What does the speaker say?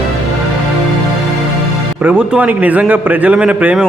ప్రభుత్వానికి నిజంగా ప్రజల మీద ప్రేమ.